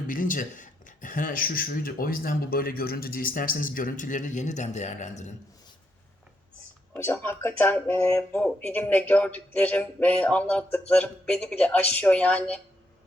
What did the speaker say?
Bilince "Ha, şu şuydu, o yüzden bu böyle göründü" diye isterseniz görüntüleri yeniden değerlendirin. Hocam hakikaten bu ilimle gördüklerim, anlattıklarım beni bile aşıyor yani.